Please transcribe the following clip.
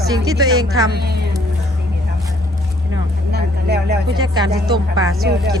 สิ่งที่ตัวเองทำ พี่น้อง แล้วแล้ว ผู้จัดการสิต้มปลาสู่กิน